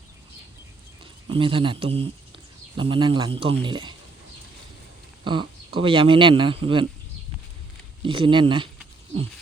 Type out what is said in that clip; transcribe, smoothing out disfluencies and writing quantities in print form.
มันไม่ถนัดตรง เรามานั่งหลังกล้องนี่แหละ ก็พยายามให้แน่นนะเพื่อน นี่คือแน่นนะ